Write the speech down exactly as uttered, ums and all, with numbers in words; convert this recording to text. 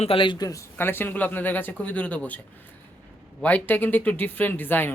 কালেকশনগুলো আপনাদের কাছে খুবই দ্রুত বসে। হোয়াইটটা কিন্তু একটু ডিফারেন্ট ডিজাইন।